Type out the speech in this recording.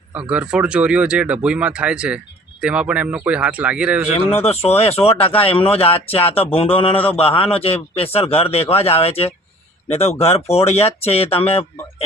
ઘરફોડ ચોરીઓ જે ડભોઈમાં થાય છે તેમાં પણ એમનો કોઈ હાથ લાગી રહ્યો છે? એમનો તો 100% એમનો જ હાથ છે. આ તો ભૂંડોનો તો બહાનો છે, સ્પેશિયલ ઘર દેખવા જ આવે છે, નહીં તો ઘર ફોડ્યા જ છે એ તમે.